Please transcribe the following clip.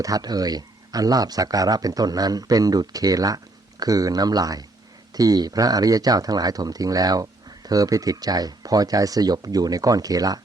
ทัตเอ่ยอันลาภสักการะเป็นต้นนั้นเป็นดุจเคละคือน้ำลาย ที่พระอริยเจ้าทั้งหลายถมทิ้งแล้วเธอไปติดใจพอใจสยบอยู่ในก้อนเคละ